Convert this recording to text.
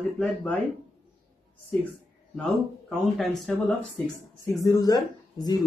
Multiplied by 6. Now count times table of 6. 6 zeros are 0.